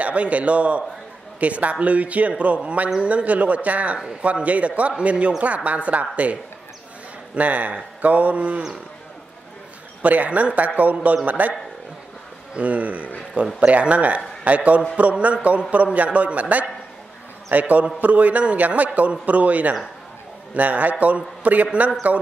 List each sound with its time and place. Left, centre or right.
0.0 s speech: right
7.3 s speech: right
10.0 s speech: right
12.5 s speech: right